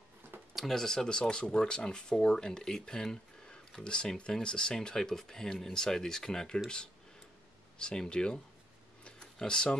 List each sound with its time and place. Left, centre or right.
0.6 s speech: centre
7.8 s speech: centre
9.0 s a sound: centre